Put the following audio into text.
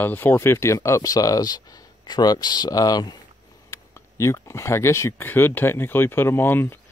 The 450 and upsize trucks, I guess you could technically put them on.